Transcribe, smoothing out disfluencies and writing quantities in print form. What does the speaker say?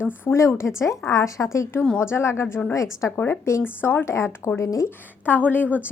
ফুলে উঠেছে। আর সাথে একটু মজা লাগার জন্য এক্সট্রা করে pink salt add করে নিই, তাহলেই হচ্ছে।